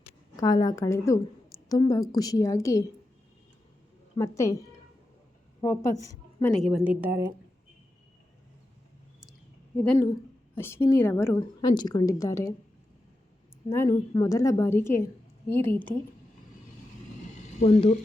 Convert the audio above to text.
ಕಾಲ ಕಳೆದು ತುಂಬ ಖುಷಿಯಾಗಿ ಮತ್ತೆ ವಾಪಸ್ ಮನೆಗೆ ಬಂದಿದ್ದಾರೆ. ಇದನ್ನು ಅಶ್ವಿನಿರವರು ಹಂಚಿಕೊಂಡಿದ್ದಾರೆ. ನಾನು ಮೊದಲ ಬಾರಿಗೆ ಈ ರೀತಿ ಒಂದು.